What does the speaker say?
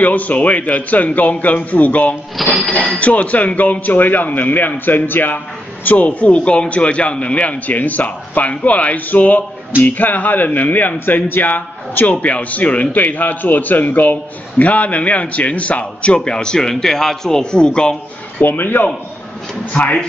有所谓的正功跟副功，做正功就会让能量增加，做副功就会让能量减少。反过来说，你看它的能量增加，就表示有人对它做正功；你看它能量减少，就表示有人对它做副功。我们用材。